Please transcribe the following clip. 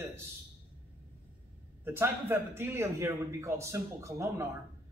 This. The type of epithelium here would be called simple columnar.